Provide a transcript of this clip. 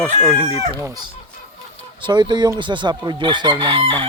Or hindi pungos. So ito yung isa sa producer ng mga